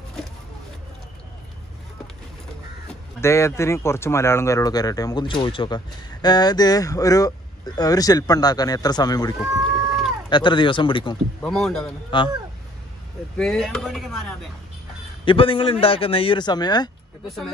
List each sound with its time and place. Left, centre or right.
3.2 s speech: centre
9.4 s a sound: centre
10.3 s speech: centre
11.4 s speech: centre
12.1 s speech: centre
13.4 s speech: centre
15.2 s speech: centre